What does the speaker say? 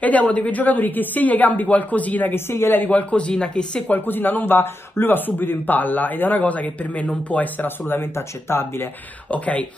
Ed è uno di quei giocatori che se gli cambi qualcosina, che se gli levi qualcosina, che se qualcosina non va, lui va subito in palla, ed è una cosa che per me non può essere assolutamente accettabile, ok?